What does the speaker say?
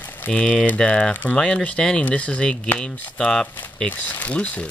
And from my understanding, this is a GameStop exclusive.